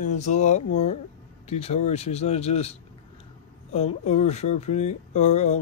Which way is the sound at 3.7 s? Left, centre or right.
Left.